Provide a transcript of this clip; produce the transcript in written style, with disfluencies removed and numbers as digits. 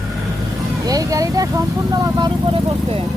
এই গাড়িটা সম্পূর্ণ আমার পার উপরে পড়ছে।